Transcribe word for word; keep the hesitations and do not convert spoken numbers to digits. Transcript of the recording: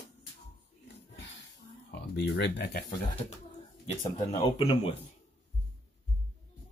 I'll be right back. I forgot to get something to open them with.